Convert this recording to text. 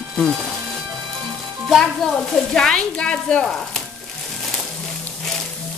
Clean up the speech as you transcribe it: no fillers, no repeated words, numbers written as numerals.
Godzilla, it's a giant Godzilla.